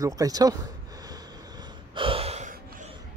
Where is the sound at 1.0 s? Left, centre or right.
Centre.